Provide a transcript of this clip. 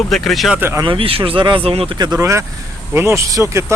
Буде кричати, а навіщо ж зараза воно таке дороге? Воно ж все.